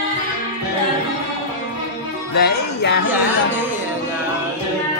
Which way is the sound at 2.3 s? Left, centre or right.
Left.